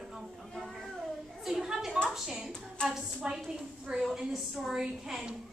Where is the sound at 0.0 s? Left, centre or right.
Centre.